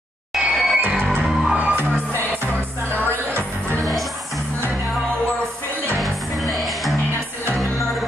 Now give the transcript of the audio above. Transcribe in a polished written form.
First things first, I'm the realest. Let the whole world feel it, feel it. And I'm still in the murder.